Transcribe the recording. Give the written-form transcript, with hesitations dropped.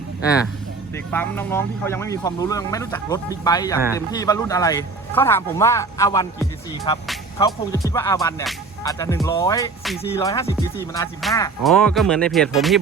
อ่า เด็กปั๊มน้องๆที่เขายังไม่มีความรู้เรื่องไม่รู้จักรถบิ๊กไบค์อย่างเต็มที่ว่ารุ่นอะไร เขาถามผมว่า R1 กี่ซีซีครับเขาคงจะคิดว่า R1 เนี่ยอาจจะ 100 ซีซี150 ซีซีมัน R15 อ๋อ ก็เหมือนในเพจผมที่